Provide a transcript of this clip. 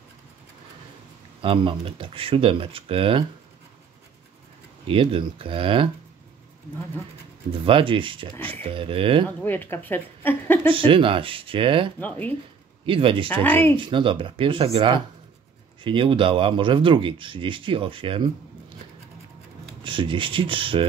A mamy tak siódemeczkę, jedynkę, 24, No dwójeczka przed. 13 No i 29. Aj. No dobra, pierwsza gra się nie udała, może w drugiej. 38, 33.